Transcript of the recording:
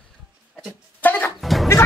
अच्छा चल निकल।